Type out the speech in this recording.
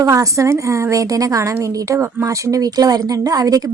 വാസവൻ വേദേനെ കാണാൻ വേണ്ടിയിട്ട് മാഷിന്റെ വീട്ടിൽ വരുന്നുണ്ട്. അവരേക്ക്.